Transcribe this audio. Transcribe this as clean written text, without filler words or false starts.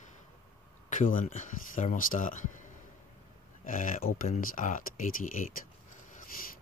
Coolant thermostat opens at 88.